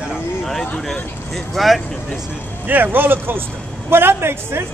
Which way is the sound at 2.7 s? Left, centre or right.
Right.